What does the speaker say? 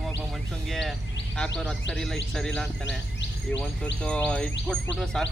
ಒಬ್ಬ ಮನುಷ್ಯಂಗೆ ಹಾಕೋರು ಅದು ಸರಿ ಇಲ್ಲ, ಇದು ಸರಿ ಇಲ್ಲ ಅಂತಾನೆ. ಈ ಒಂದು ತುತ್ತು ಇದು ಕೊಟ್ಬಿಟ್ರೆ ಸಾಕು.